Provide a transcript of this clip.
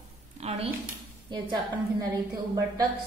आणि याचा आपण घेणार इथे उभा टक्स.